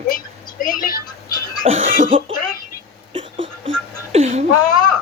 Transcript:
ลิกลิกลิก ลิก พอ